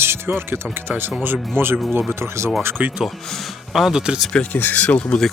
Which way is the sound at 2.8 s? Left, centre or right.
Right.